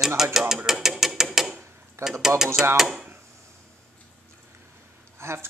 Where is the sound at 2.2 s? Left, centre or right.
Centre.